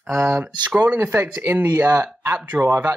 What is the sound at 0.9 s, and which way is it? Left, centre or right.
Speech, right.